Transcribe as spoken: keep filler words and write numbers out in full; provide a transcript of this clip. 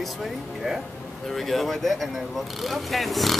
This way, yeah. There we go. Over there, and I lock. Tense.